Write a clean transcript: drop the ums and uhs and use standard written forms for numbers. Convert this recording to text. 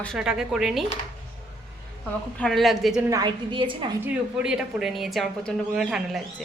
মশলাটাকে করে নিই। আমার খুব ঠান্ডা লাগছে, এই জন্য নাইটি দিয়েছে, নাইটির উপরই এটা পরে নিয়েছে। আমার প্রচণ্ড পরিমাণে ঠান্ডা লাগছে।